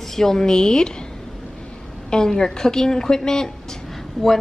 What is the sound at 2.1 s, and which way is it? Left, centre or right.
A woman's voice, left.